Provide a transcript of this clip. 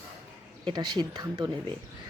এটা সিদ্ধান্ত নেবে।